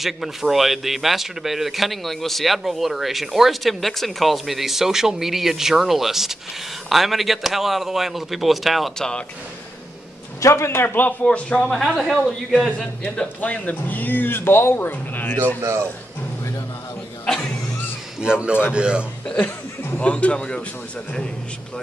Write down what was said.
Sigmund Freud, the master debater, the cunning linguist, the admiral of alliteration, or as Tim Dixon calls me, the social media journalist. I'm going to get the hell out of the way and let the people with talent talk. Jump in there, Blunt Force Trauma. How the hell do you guys end up playing the Muse Ballroom tonight? We don't know. We don't know how we got here. We have no idea. A long time ago, somebody said, hey, you should play.